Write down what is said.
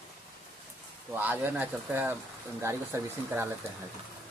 तो आज है ना चलते हैं गाड़ी को सर्विसिंग करा लेते हैं।